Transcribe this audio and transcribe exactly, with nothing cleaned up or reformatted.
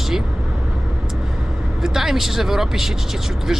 Wydaje mi się, że w Europie siedzicie ciut wyżej.